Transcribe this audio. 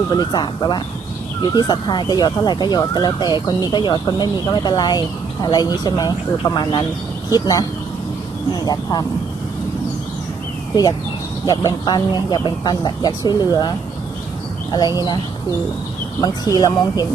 บริจาคแบบว่า อยู่ที่ศรัทธาจะหยอดเท่าไหร่ก็หยอดก็แล้วแต่คนมีก็หยอดคนไม่มีก็ไม่เป็นไรอะไรอย่างนี้ใช่ไหมคือประมาณนั้นคิดนะ อยากทำ คืออยากแบ่งปันไงอยากแบ่งปันแบบอยากช่วยเหลือ อะไรอย่างนี้นะคือบางทีเรามองเห็น